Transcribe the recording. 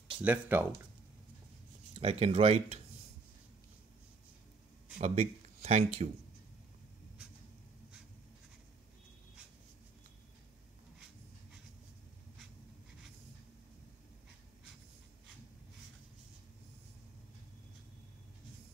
Left out, I can write a big thank you.